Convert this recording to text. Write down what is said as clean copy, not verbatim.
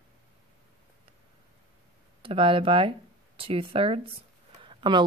Divided by 2/3. I'm going to